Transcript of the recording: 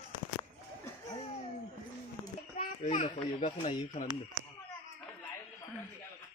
ओइ नखौ इयो गाखोनो हायो होखाना दोनदों।